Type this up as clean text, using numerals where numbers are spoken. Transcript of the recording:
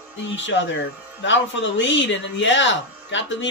Each other. Battle for the lead, and then yeah, got the lead.